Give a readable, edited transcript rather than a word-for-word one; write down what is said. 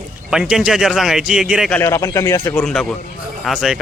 85,000 सांगायची. एक गिरायक आल्यावर आपण कमी जास्त करून टाकू, असं आहे का?